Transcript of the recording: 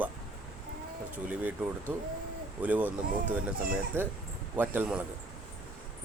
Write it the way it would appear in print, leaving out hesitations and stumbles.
കുറച്ച് ഉലുവ ഇട്ട് കൊടുത്തു. ഉലുവ ഒന്ന് മൂത്ത് വരുന്ന സമയത്ത് വറ്റൽമുളക്.